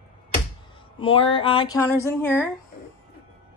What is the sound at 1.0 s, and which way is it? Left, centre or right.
Speech, centre.